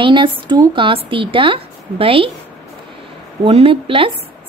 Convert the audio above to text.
Minus 2 cos theta by 1 plus.